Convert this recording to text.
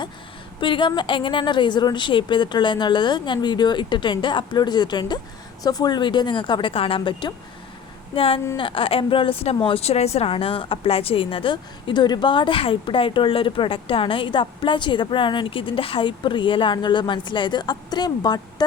പുരികം എങ്ങനെയാണ് റേസർ കൊണ്ട് ഷേപ്പ് ചെയ്തിട്ടുള്ളത് എന്നുള്ളത് ഞാൻ വീഡിയോ ഇട്ടിട്ടുണ്ട്, അപ്ലോഡ് ചെയ്തിട്ടുണ്ട്. So full video നിങ്ങൾക്ക് അവിടെ കാണാൻ പറ്റും. ഞാൻ എംബ്രോളസിന്റെ മോയ്സ്ചറൈസറാണ് അപ്ലൈ ചെയ്യുന്നത്. ഇതൊരുപാട് ഹൈപ്ഡ് ആയിട്ടുള്ളൊരു പ്രൊഡക്റ്റാണ്. ഇത് അപ്ലൈ ചെയ്തപ്പോഴാണ് എനിക്കിതിന്റെ ഹൈപ്പ് റിയൽ ആണെന്നുള്ളത് മനസ്സിലായത്. അത്രയും ബട്ടർ